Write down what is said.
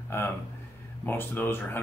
Most of those are